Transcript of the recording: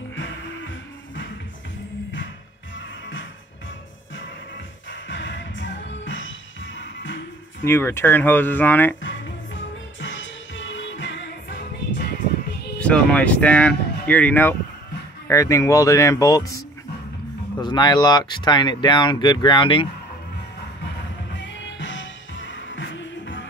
New return hoses on it. Solenoid stand. You already know. Everything welded in, bolts. Those nylocks tying it down, good grounding.